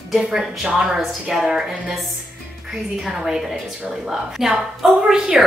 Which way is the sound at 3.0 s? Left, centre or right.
Centre.